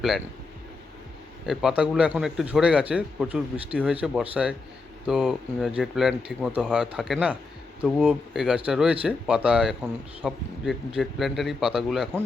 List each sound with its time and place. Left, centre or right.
1.5 s speech: centre